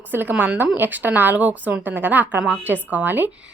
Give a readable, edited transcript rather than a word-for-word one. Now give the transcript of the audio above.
ఉక్సులకి మందం ఎక్స్ట్రా నాలుగో ఉక్సు ఉంటుంది కదా, అక్కడ మార్క్ చేసుకోవాలి.